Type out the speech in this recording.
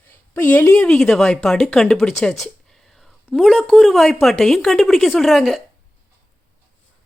இப்போ எளிய விகித வாய்ப்பாடு கண்டுபிடிச்சாச்சு. மூலக்கூறு வாய்ப்பாட்டையும் கண்டுபிடிக்க சொல்கிறாங்க.